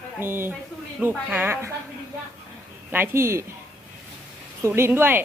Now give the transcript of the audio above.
มีลูกค้า หลายที่ สุรินทร์ด้วย